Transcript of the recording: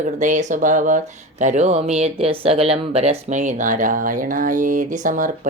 പ്രകൃതേ സ്വഭാവാത് കരോമി യദ്യ സകലം പരസ്മൈ നാരായണായേതി സമർപ്പ.